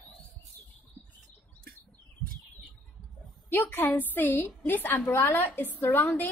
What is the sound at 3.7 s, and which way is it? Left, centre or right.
A woman's voice, left.